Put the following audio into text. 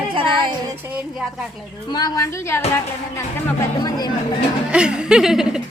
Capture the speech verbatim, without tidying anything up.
చేయం చేత కావట్లేదు. మాకు వంటలు చేత కావట్లేదండి, అందుకని మా పెద్ద మంది చేయమన్నారు.